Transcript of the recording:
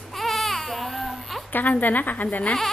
Kakanta na, kakanta na.